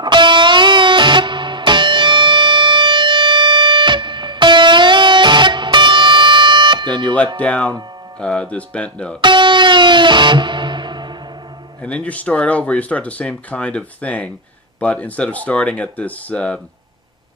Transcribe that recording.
Then you let down this bent note. And then you start over, you start the same kind of thing, but instead of starting at this